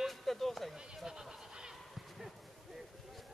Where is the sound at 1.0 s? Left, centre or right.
Centre.